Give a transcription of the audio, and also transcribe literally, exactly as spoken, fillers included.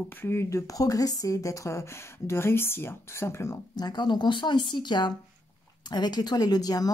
Plus de progresser, d'être, de réussir, tout simplement. D'accord? Donc on sent ici qu'il y a, avec l'étoile et le diamant,